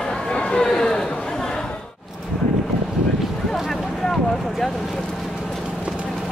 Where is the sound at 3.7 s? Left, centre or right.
Centre.